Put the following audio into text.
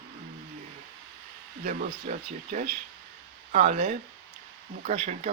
Demonstracje też, ale Łukaszenka.